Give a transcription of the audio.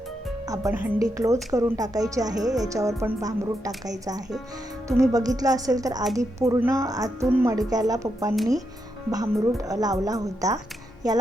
आपण हंडी क्लोज करून टाकायची आहे. याच्यावर पण भांबरूट टाकायचा आहे. तुम्ही बघितलं असेल तर आधी पूर्ण आतून मडक्याला पप्पांनी भांबरूट लावला होता. याला.